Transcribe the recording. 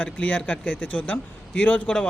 Clear కట్గా అయితే చూద్దాం. ఈరోజు కూడా.